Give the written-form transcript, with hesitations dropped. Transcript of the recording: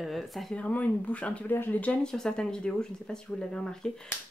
Ça fait vraiment une bouche un petit peu légère. Je l'ai déjà mis sur certaines vidéos, je ne sais pas si vous l'avez remarqué.